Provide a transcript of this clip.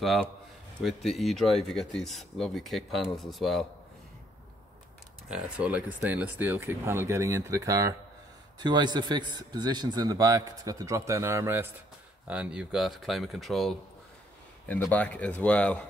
Well, with the eDrive you get these lovely kick panels as well. So like a stainless steel kick panel getting into the car. Two ISOFIX positions in the back. It's got the drop down armrest and you've got climate control in the back as well.